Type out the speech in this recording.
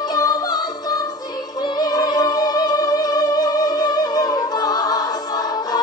(no speech)